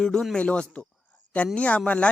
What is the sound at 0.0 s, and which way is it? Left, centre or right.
Speech, centre.